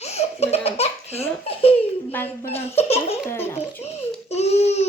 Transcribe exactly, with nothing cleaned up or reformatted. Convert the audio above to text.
Buradan tutup, bak buradan tutup böyle açıyoruz.